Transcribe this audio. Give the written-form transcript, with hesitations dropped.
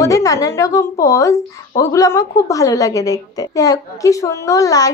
ওদের নানান রকম পোজ, ওগুলো আমার খুব ভালো লাগে দেখতে। কি সুন্দর লাগে।